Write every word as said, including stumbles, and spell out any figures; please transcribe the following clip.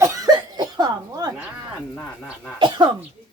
โอ้ย นั่นนั่นนั่นนั่น